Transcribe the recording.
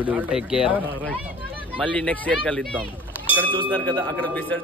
Take care. మళ్ళీ next year కలుద్దాం. ఇక్కడ చూస్తున్నారు కదా, అక్కడ.